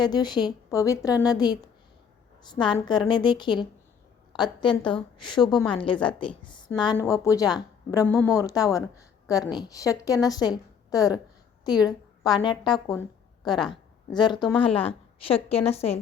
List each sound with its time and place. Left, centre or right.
0.0 s a woman's voice: centre
11.8 s a sound: centre
12.4 s a woman's voice: centre
14.1 s a woman's voice: centre